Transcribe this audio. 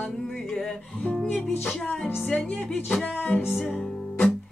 Не печалься, не печалься.